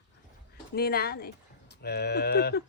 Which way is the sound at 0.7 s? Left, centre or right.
Left.